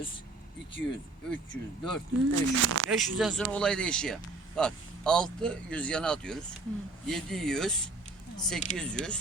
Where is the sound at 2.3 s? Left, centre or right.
Right.